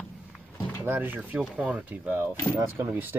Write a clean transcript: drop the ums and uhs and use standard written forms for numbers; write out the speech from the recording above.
And that is your fuel quantity valve. That's going to be